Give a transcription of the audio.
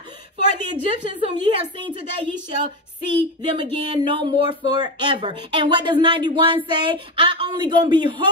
For the Egyptians whom ye have seen today, ye shall see them again no more forever. And what does 91 say? I only gonna behold.